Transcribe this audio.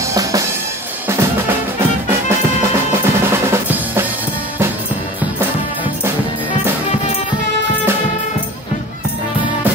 (no speech)